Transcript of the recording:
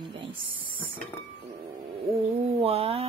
Guys. Wow!